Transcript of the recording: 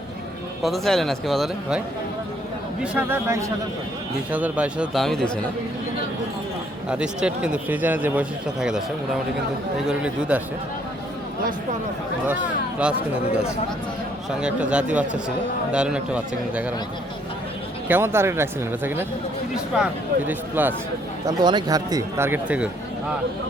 কত চাইলেন আজকে বাজারে ভাই? 20,000, 22,000। 20,000, 22,000 দামই দিয়েছে না। আর স্টেট কিন্তু ফ্রিজিয়ানের যে বৈশিষ্ট্য থাকে দর্শক, মোটামুটি কিন্তু এই গরুগুলি দুধ আসে 10 প্লাস কিন্তু দুধ আছে। সঙ্গে একটা জাতি বাচ্চা ছিল, দারুণ একটা বাচ্চা কিন্তু দেখার মতো। কেমন টার্গেট রাখছিলেন বেচা কিনা? 30 পার। 30 প্লাস, তাহলে তো অনেক ঘাটতি টার্গেট থেকে। হ্যাঁ।